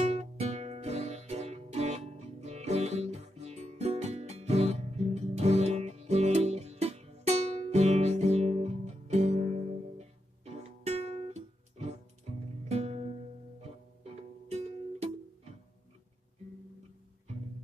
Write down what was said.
(no speech)